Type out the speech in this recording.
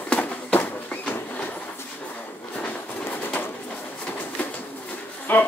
Stop.